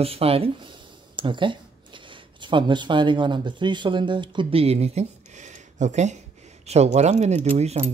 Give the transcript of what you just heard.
Misfiring, okay? It's from misfiring on number 3 cylinder. It could be anything, okay? So what I'm going to do is I'm